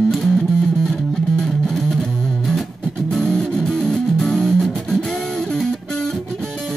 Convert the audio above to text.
(no speech)